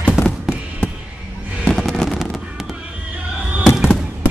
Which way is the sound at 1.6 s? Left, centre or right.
Centre.